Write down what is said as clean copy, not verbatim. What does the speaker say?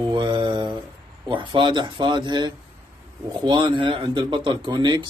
واحفاد احفادها واخوانها عند البطل كونيكس.